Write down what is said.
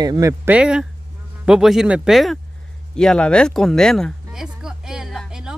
Me pega, vos podés decir me pega y a la vez condena. Es el